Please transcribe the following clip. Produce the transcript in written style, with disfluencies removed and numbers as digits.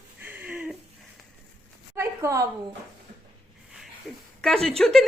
Давай каву. Каже, чого ти